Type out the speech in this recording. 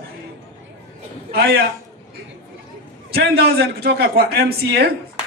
Haya, 10,000 kutoka kwa MCA.